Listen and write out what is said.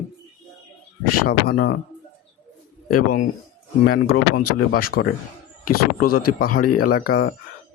Savanna এবং mangrove অঞ্চলে বাস করে। কিছু প্রজাতি পাহাড়ি এলাকা।